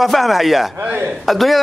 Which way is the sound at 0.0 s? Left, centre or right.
Centre.